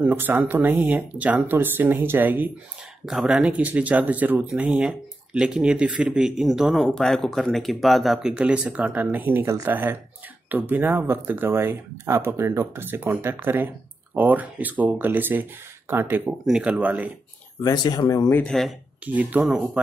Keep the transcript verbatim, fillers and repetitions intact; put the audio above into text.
नुकसान तो नहीं है, जान तो इससे नहीं जाएगी, घबराने की इसलिए ज़्यादा ज़रूरत नहीं है। लेकिन यदि फिर भी इन दोनों उपाय को करने के बाद आपके गले से कांटा नहीं निकलता है तो बिना वक्त गंवाए आप अपने डॉक्टर से कांटेक्ट करें और इसको गले से कांटे को निकलवा लें। वैसे हमें उम्मीद है कि ये दोनों उपाय।